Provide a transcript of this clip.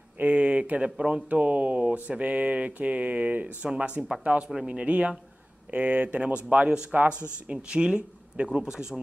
Que de pronto se ve que son más impactados por la minería. Tenemos varios casos en Chile de grupos que son